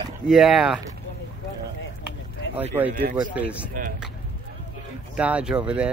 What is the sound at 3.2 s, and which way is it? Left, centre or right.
Speech, centre.